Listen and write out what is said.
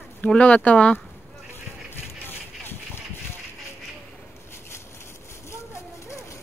올라갔다 와.